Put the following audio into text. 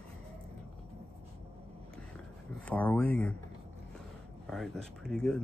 And far away again. Alright, that's pretty good.